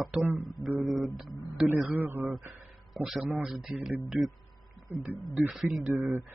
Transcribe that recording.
Tombe de l'erreur concernant, je dirais, les deux fils de.